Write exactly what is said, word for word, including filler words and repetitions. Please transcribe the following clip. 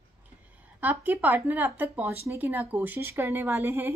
आपके पार्टनर आप तक पहुंचने की ना कोशिश करने वाले हैं।